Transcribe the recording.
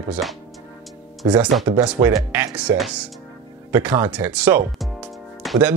Papers out, because that's not the best way to access the content. So with that